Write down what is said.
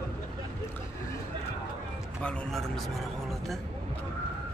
Balonlarimiz mana holati.